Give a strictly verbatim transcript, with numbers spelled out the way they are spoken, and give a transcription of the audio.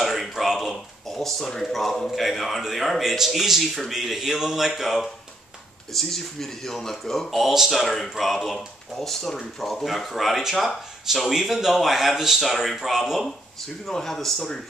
Stuttering problem. All stuttering problem. Okay, now under the arm, it's easy for me to heal and let go. It's easy for me to heal and let go. All stuttering problem. All stuttering problem. Now karate chop. So even though I have this stuttering problem. So even though I have this stuttering